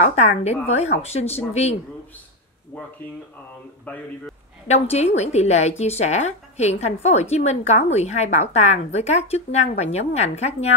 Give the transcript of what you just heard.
Bảo tàng đến với học sinh, sinh viên. Đồng chí Nguyễn Thị Lệ chia sẻ, hiện thành phố Hồ Chí Minh có 12 bảo tàng với các chức năng và nhóm ngành khác nhau.